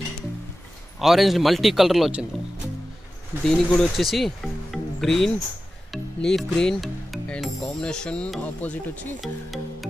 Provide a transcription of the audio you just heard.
Orange multi కలర్లో వచ్చింది. దీనికి కూడా వచ్చేసి green, leaf green and combination opposite వచ్చి.